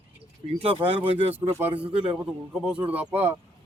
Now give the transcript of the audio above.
ఇంట్లో ఫ్యాన్ బంద్ చేసుకునే పరిస్థితి, లేకపోతే ఉడకపోసుడు తప్ప.